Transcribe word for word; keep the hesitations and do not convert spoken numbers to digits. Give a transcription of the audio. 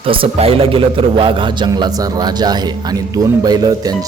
तसं पाहायला गेलं तर वाघ हा जंगलाचा राजा आहे आणि दोन बैल त्यांच्या.